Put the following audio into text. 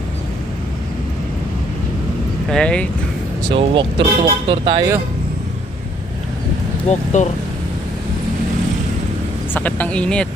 Okay. So walk tour to walk tour tayo. Walk tour. Sakit ng init.